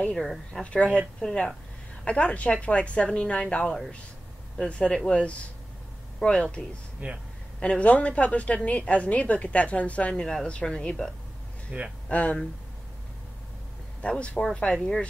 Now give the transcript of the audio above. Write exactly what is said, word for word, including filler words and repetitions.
Later, after I had put it out, I got a check for like seventy-nine dollars that said it was royalties. Yeah. And it was only published as an, e- as an ebook at that time, so I knew that was from the ebook. Yeah. Um, that was four or five years.